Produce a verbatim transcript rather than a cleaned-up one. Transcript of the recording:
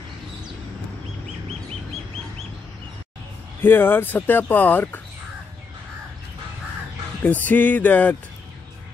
Here, Satya Park, you can see that.